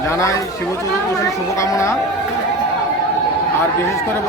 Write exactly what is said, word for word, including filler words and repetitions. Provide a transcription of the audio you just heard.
জানাই শিব চতুর্দশীর শুভকামনা। আর বিশেষ করে।